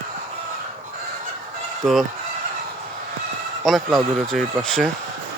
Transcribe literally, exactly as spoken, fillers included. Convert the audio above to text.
তো অনেক লাউ ধরেছে এই পাশে।